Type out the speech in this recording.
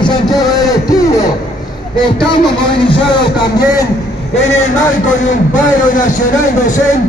Santiago del Estero. Estamos movilizados también en el marco de un paro nacional docente.